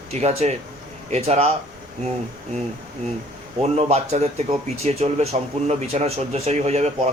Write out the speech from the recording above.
ঠিক আছে। এছাড়া অন্য বাচ্চাদের থেকেও পিছিয়ে চলবে, সম্পূর্ণ বিছানা শয্যাশায়ী হয়ে যাবে, পড়াশোনা।